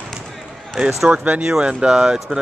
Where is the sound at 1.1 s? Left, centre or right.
Right.